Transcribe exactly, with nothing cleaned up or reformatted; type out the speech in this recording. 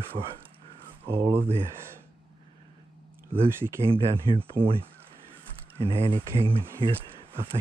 For all of this. Lucy came down here and pointed, and Annie came in here. I think.